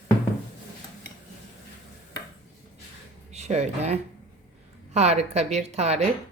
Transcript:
Şöyle harika bir tarif.